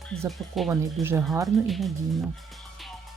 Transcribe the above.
Запакований дуже гарно і надійно.